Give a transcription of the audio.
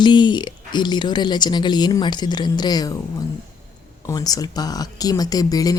ಇಲ್ಲಿರೋರೆಲ್ಲ ಜನಗಳು ಏನು ಮಾಡ್ತಿದ್ರು ಅಂದರೆ, ಒಂದು ಸ್ವಲ್ಪ ಅಕ್ಕಿ ಮತ್ತು ಬೇಳೆ.